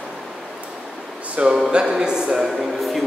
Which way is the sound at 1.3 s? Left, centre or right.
Right.